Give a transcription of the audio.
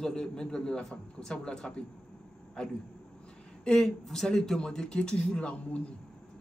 Main droite de la femme. Comme ça, vous l'attrapez à deux. Et vous allez demander qu'il y ait toujours l'harmonie.